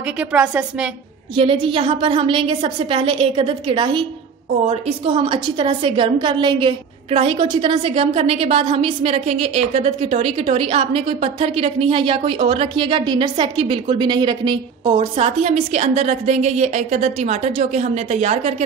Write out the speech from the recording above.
आगे के प्रोसेस में। ये ले जी, यहाँ पर हम लेंगे सबसे पहले एक अदद कढ़ाई और इसको हम अच्छी तरह से गर्म कर लेंगे। कढ़ाई को अच्छी तरह से गर्म करने के बाद हम इसमें रखेंगे एक अदद कटोरी। कटोरी आपने कोई पत्थर की रखनी है या कोई और रखिएगा, डिनर सेट की बिल्कुल भी नहीं रखनी। और साथ ही हम इसके अंदर रख देंगे ये एक अदद टमाटर जो कि हमने तैयार करके।